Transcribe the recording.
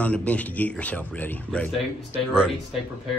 On the bench to get yourself ready. Stay ready, stay prepared.